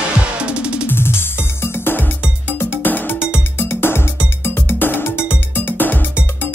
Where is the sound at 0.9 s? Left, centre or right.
Left.